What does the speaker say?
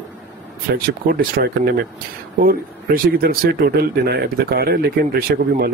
Flagship को destroy करने में। और रशिया की तरफ से टोटल डिनाई अभी तक आ रहा है, लेकिन रशिया को भी मालूम।